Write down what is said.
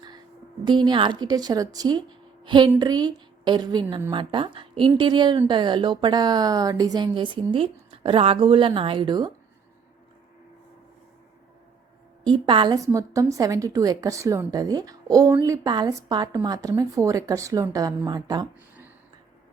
దీని ఆర్కిటెక్చర్ వచ్చి henry Erwin అనమాట. ఇంటీరియర్ ఉంటుంది కదా, లోపల డిజైన్ చేసింది రాఘవుల నాయుడు. ఈ ప్యాలెస్ మొత్తం 72 ఎకర్స్లో ఉంటుంది. Only palace part మాత్రమే 4 ఎకర్స్లో ఉంటుంది అన్నమాట.